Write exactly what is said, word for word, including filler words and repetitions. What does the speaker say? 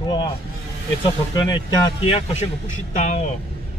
Wow, it's a cái này cha tia có sinh của bút tao.